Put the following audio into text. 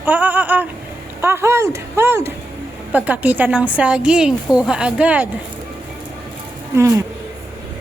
Oh. Ah, hold, hold. Pagkakita ng saging, kuha agad.